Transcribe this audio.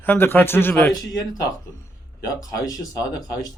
Hem de kaçıncı belki. Kayışı yeni taktın. Ya kayışı sade kayış.